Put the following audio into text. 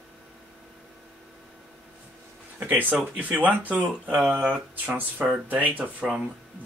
Okay, so if you want to transfer data from